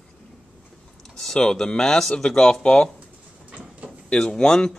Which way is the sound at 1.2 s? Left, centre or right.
Centre.